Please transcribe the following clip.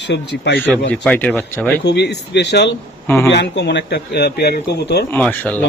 সবজি পাইটের। সবজি পাইটের বাচ্চা ভাই। খুবই স্পেশাল, খুবই আনকমন একটা পেয়ারের কবুতর। মাশাআল্লাহ।